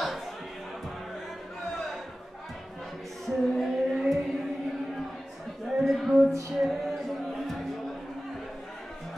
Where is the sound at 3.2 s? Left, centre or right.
Centre.